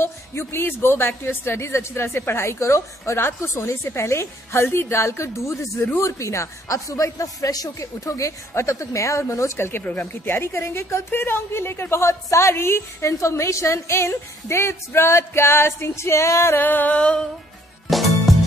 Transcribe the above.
You please go back to your studies, अच्छी तरह से पढ़ाई करो और रात को सोने से पहले हल्दी डालकर दूध जरूर पीना। आप सुबह इतना फ्रेश होके उठोगे और तब तक मैं और मनोज कल के प्रोग्राम की तैयारी करेंगे। कल फिर आऊंगी लेकर बहुत सारी information in Dips Broadcasting Channel.